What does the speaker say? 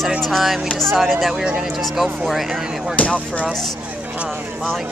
At a time, we decided that we were going to just go for it, and it worked out for us. Molly